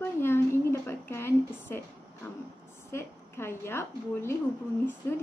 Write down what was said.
Yang ingin dapatkan set kayak boleh hubungi Su.